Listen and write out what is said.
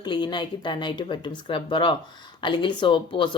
ക്ലീനായി കിട്ടാനായിട്ട് പറ്റും. സ്ക്രബ്ബറോ അല്ലെങ്കിൽ സോപ്പോ.